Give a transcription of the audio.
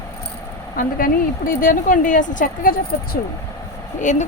అందుకని ఇప్పుడు ఇది అనుకోండి, అసలు చక్కగా చెప్పొచ్చు. ఎందుకు?